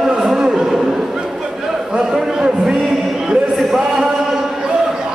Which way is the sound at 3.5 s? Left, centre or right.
Centre.